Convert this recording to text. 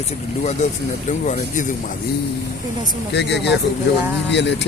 လိုအပ်သောဆုနဲ့လုံးတော်လည်းပြည့်စုံပါသည်။ကဲကဲကဲဟုတ်ပြီညီလေးလည်း။